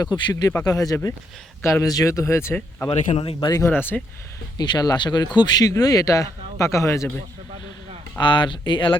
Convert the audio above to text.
খুব শীঘ্রই পাকা হয়ে যাবে, গার্মেন্টস যেহেতু হয়েছে, আবার এখানে অনেক বাড়িঘর আছে, ইনশাআল্লাহ আশা করি খুব শীঘ্রই এটা পাকা হয়ে যাবে। আর এই এলাকা।